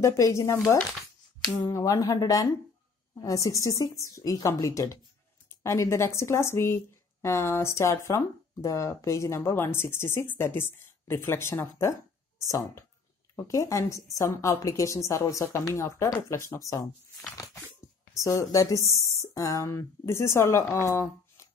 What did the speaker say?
The page number 166 we completed, and in the next class we start from the page number 166, that is reflection of the sound. Okay, and some applications are also coming after reflection of sound. So that is this is all.